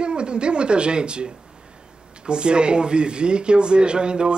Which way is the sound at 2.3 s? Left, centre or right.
Right.